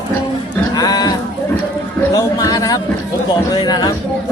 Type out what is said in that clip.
เรามานะครับ ผมบอกเลยนะครับ